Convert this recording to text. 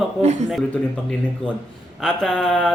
Ako, tuloy-tuloy yung paglilingkod. At